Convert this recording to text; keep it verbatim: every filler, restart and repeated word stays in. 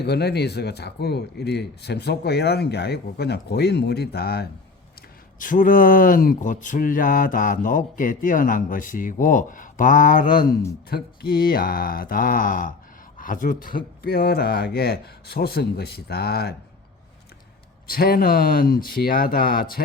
근원이 있어가 자꾸 이리 샘솟고 이라는 게 아니고 그냥 고인물이다. 출은 고출야다, 높게 뛰어난 것이고, 발은 특기하다, 아주 특별하게 솟은 것이다. 채는 지하다.